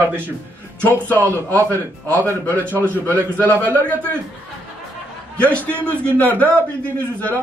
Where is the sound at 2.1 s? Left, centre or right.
Right.